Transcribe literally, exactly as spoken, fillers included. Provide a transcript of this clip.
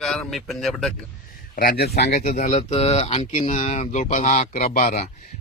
मी पंजाब डख. राज्यात सांगायचं झालं तर आणखीन अं, जवळपास दहा, अकरा, बारा.